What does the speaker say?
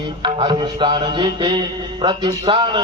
अधिष्ठान जेथे प्रतिष्ठान.